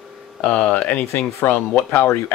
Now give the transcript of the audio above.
Anything from what power you